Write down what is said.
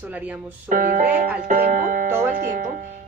Haríamos sol y re al tiempo, todo al tiempo.